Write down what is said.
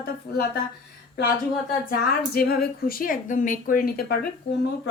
হাতা, ফুল হাতা, প্লাজো হাতা, যার যেভাবে খুশি একদম মেক করে নিতে পারবে, কোনো।